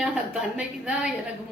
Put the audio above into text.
தன்னைக்கு தான் எனக்கு.